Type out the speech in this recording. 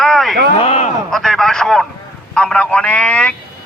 অতএব আসুন আমরা অনেক।